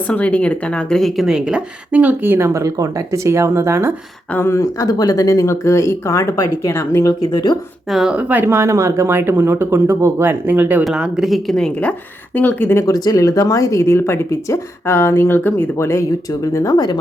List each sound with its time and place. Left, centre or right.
0.1 s speech: centre; by 2.5 s right
2.5 s speech: right
4.4 s speech: left
4.6 s speech: left
7.1 s speech: left
7.9 s speech: centre
8.1 s speech: right
8.4 s speech: right
10.4 s speech: right
10.8 s speech: centre
11.4 s speech: centre; by 12.8 s left
12.8 s speech: left
16.4 s speech: left
16.7 s speech: left